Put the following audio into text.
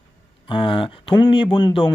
독립운동.